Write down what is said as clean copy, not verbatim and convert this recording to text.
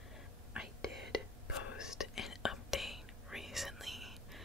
I did post an update recently.